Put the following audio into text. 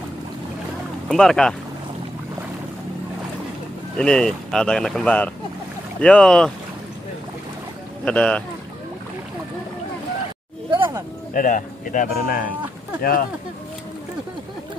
Kembar kah? Ini ada anak kembar. Yo. Dadah. Dadah, kita berenang. Yo.